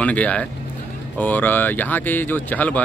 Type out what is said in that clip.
बन गया है। और यहाँ के जो चहल।